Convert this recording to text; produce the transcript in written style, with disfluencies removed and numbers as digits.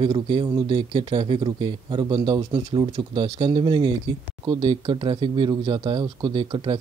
रुके, उन्होंने देख के ट्रैफिक रुके, हर बंदा उसमें सलूट चुकता है। इसका अंदर मीनिंग है कि उसको देखकर ट्रैफिक भी रुक जाता है, उसको देखकर ट्रैफिक।